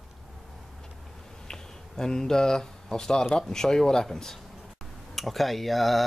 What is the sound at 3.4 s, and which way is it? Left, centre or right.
Speech, centre.